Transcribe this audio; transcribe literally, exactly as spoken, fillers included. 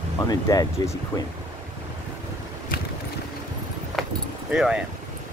I'm in Dad, Jesse Quinn. Here I am.